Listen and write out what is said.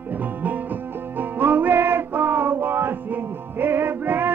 Weko wasin.